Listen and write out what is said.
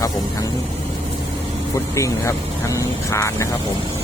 ครับผมทั้ง footing ครับทั้งคานนะครับผม